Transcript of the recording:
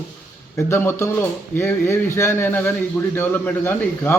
పెద్ద మొత్తంలో ఏ ఏ విషయాన్నైనా కానీ ఈ గుడి డెవలప్మెంట్ కానీ ఈ గ్రామ.